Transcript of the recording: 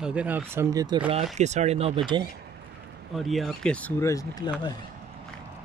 अगर आप समझे तो रात के 9:30 बजे और ये आपके सूरज निकला हुआ है।